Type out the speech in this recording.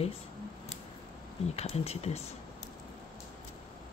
When you cut into this.